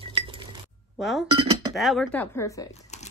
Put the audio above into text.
Well, that worked out perfect.